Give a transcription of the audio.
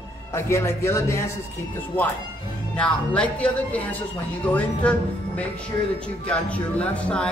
Again, like the other dances, keep this wide. Now, like the other dances, when you go into, make sure that you've got your left side.